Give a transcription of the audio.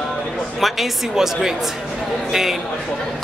My NC was great, and